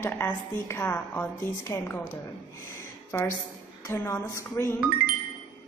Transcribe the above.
The SD card on this camcorder. First, turn on the screen.